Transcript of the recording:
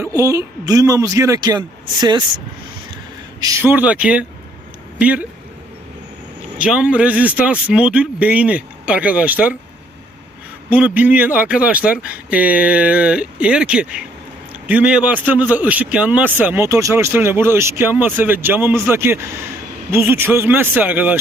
O duymamız gereken ses şuradaki bir cam rezistans modül beyni arkadaşlar. Bunu bilmeyen arkadaşlar, eğer ki düğmeye bastığımızda ışık yanmazsa, motor çalıştırınca burada ışık yanmazsa ve camımızdaki buzu çözmezse arkadaşlar.